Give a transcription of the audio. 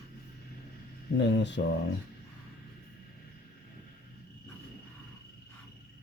12